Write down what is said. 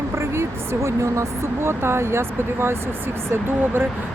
Привіт! Сьогодні у нас субота. Я сподіваюся, у всіх все добре.